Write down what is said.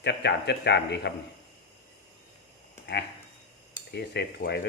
จัดจานจัดจานดีครับนี่ อ่ะ เทใส่ถ้วย